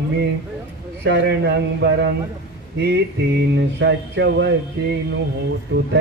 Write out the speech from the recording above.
Me saraṇaṃ varaṃ, etena saccavajjena hotu.